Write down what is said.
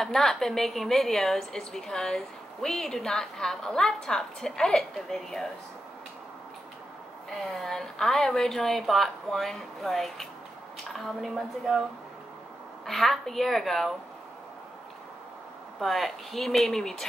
I've not been making videos is because we do not have a laptop to edit the videos. And I originally bought one like how many months ago? A half a year ago. But he made me return.